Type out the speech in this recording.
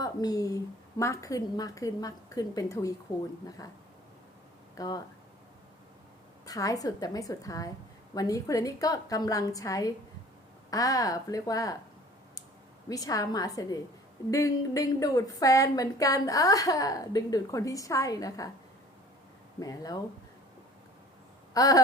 มีมากขึ้นมากขึ้นมากขึ้นเป็นทวีคูณนะคะ ก็ ท้ายสุดแต่ไม่สุดท้าย วันนี้คุณเรนนี่ก็กำลังใช้ เรียกว่า วิชามหาเสน่ห์ดึงดูดแฟนเหมือนกัน ดึงดูดคนที่ใช่นะคะ แหมแล้ว